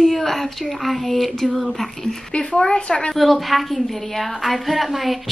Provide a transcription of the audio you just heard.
See you after I do a little packing. Before I start my little packing video, I put up my